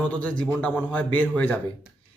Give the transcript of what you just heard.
হতো যে জীবনটা মনে হয় বের হয়ে যাবে।